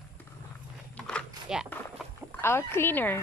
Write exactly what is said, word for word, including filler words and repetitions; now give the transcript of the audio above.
Yeah. Our cleaner.